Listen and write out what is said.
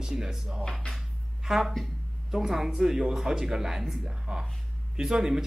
信的时候啊，它通常是有好几个篮子啊，哈，比如说你们。